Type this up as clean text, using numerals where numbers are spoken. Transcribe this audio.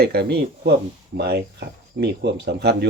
ก็มีความหมายครับ มีความสำคัญอยู่